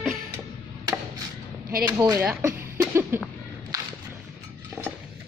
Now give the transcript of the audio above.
Thấy đang hôi đó.